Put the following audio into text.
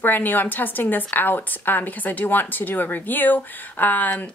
Brand new. I'm testing this out because I do want to do a review.